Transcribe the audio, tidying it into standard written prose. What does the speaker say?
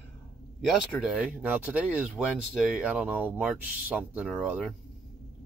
Yesterday, now today is Wednesday, I don't know, March something or other.